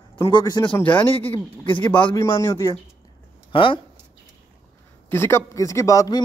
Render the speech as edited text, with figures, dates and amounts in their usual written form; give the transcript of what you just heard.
तुमको किसी ने समझाया नहीं कि किसी की बात भी माननी होती है? हाँ, किसी की बात भी।